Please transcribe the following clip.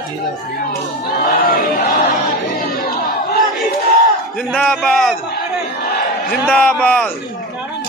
जिंदाबाद, जिंदाबाद।